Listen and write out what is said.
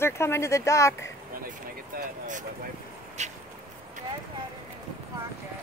They're coming to the dock. Brenda, can I get that wet wipe? Dad had it in his pocket.